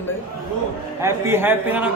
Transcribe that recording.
Happy happy.